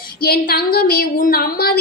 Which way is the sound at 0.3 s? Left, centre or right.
Left.